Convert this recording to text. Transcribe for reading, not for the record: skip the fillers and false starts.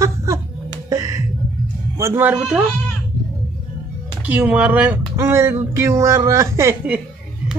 मत मार बेटा, क्यों मार रहा है मेरे को, क्यों मार रहा है?